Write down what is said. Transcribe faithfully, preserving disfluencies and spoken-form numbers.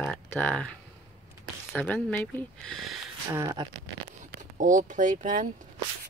At uh, seven maybe. Uh, a old playpen.